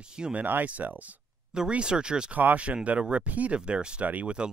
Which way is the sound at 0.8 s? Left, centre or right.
Right.